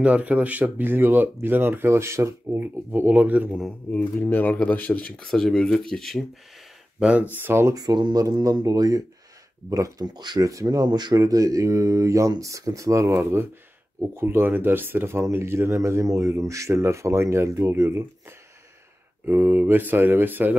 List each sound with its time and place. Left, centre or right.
0.0 s speech: right
2.6 s speech: right
3.9 s speech: left
4.3 s speech: left
5.2 s speech: centre
7.0 s speech: centre
7.4 s speech: right
7.7 s speech: right
9.7 s speech: right
13.2 s speech: right
19.2 s speech: right